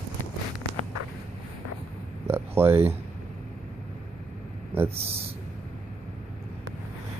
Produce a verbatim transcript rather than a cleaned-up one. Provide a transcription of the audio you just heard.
That play. That's.